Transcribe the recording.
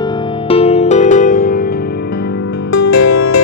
(no speech)